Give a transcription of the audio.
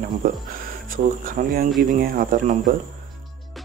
Number. So currently I am giving a Aadhaar number.